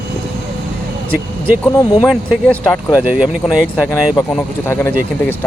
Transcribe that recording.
যে কোনো মোমেন্ট থেকে স্টার্ট করা যায়, এমনি কোনো এজ থাকে না বা কোনো কিছু থাকে না যে এখান থেকে।